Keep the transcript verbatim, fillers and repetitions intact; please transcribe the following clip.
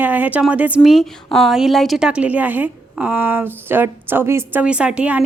ह्याच्यामध्येच मी इलायची टाकलेली आहे चवी चवीसाठी आणि.